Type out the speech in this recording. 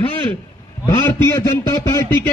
हर Bharatiya Janata party के।